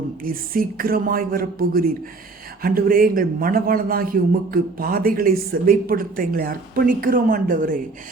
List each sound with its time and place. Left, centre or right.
0.2 s a man's voice: right